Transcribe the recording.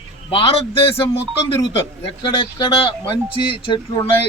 భారతదేశం మొత్తం తిరుగుతారు. ఎక్కడెక్కడ మంచి చెట్లు ఉన్నాయి.